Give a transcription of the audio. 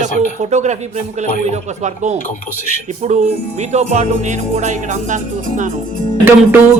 Photography ప్రేమికులకు ఇది ఒక స్వర్గం. ఇప్పుడు మీతో పాటు నేను కూడా ఇక్కడ అందాన్ని చూస్తున్నాను. Welcome to.